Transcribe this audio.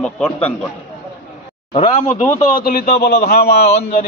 କର୍ତ୍ତାଙ୍କ। ରାମଦୂତ ଅତୁଳିତ ବଳଧାମା, Anjani.